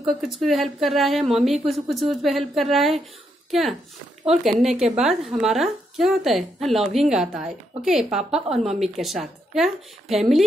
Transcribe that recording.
को कुछ कुछ हेल्प कर रहा है, मम्मी कुछ कुछ हेल्प कर रहा है क्या। और करने के बाद हमारा क्या होता है, लविंग आता है। ओके, पापा और मम्मी के साथ क्या फैमिली।